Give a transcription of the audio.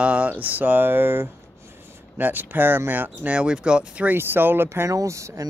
So that's paramount. Now we've got 3 solar panels, and